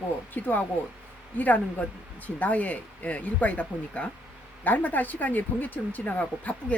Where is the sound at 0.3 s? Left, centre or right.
Left.